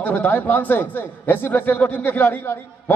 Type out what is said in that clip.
दाएं प्लान से AC black Telco team के खिलाड़ी।